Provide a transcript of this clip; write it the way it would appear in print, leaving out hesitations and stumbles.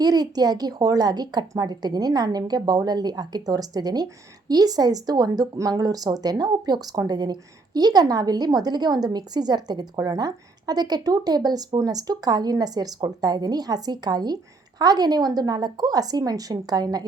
ಈ ರೀತಿಯಾಗಿ ಹೋಳಾಗಿ ಕಟ್ ಮಾಡಿಟ್ಟಿದ್ದೀನಿ. ನಾನು ನಿಮಗೆ ಬೌಲಲ್ಲಿ ಹಾಕಿ ತೋರಿಸ್ತಿದ್ದೀನಿ. ಈ ಸೈಜ್ದು ಒಂದು ಮಂಗಳೂರು ಸೌತೆಯನ್ನು ಉಪಯೋಗಿಸ್ಕೊಂಡಿದ್ದೀನಿ. ಈಗ ನಾವಿಲ್ಲಿ ಮೊದಲಿಗೆ ಒಂದು ಮಿಕ್ಸಿ ಜಾರ್ ತೆಗೆದುಕೊಳ್ಳೋಣ. ಅದಕ್ಕೆ 2 ಟೇಬಲ್ ಸ್ಪೂನಷ್ಟು ಕಾಯಿನ ಸೇರಿಸ್ಕೊಳ್ತಾ ಇದ್ದೀನಿ, ಹಸಿ ಕಾಯಿ. ಹಾಗೆಯೇ ಒಂದು 4 ಹಸಿ ಮೆಣಸಿನ್ಕಾಯಿನ.